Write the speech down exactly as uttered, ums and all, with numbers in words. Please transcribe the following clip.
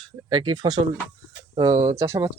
একই ফসল আহ, চাষাবাদ।